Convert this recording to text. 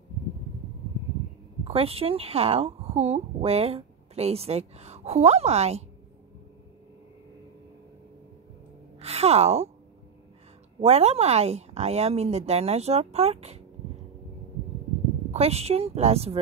Question, how, who, where, place. Like, who am I? How? Where am I? I am in the dinosaur park. Question plus verb.